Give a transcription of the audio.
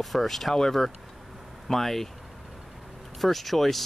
First. However, my first choice